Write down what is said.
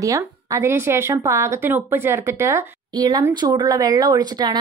അതിനുശേഷം പാകത്തിന് ഉപ്പ് ചേർത്തിട്ട് ഇളം ചൂടുള്ള വെള്ളം ഒഴിച്ചിട്ടാണ്.